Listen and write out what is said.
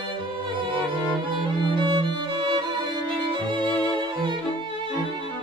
(no speech)